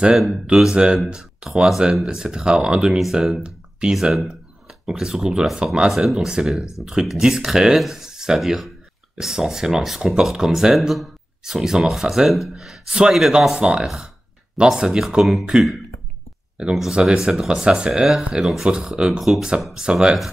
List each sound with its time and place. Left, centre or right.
0.5 s speech: centre
19.1 s speech: centre